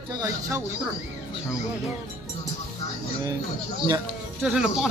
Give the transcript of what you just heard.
这个1500一对儿。 1500一对儿。你这是八。